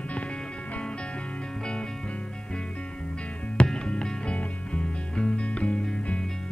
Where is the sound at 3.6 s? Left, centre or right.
Centre.